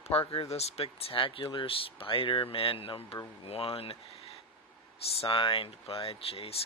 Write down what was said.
Parker the Spectacular Spider-Man number 1, signed by Chase.